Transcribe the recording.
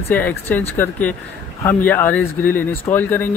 से एक्सचेंज करके हम ये RS grill install करेंगे।